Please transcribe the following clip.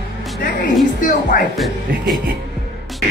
Dang, he's still wiping.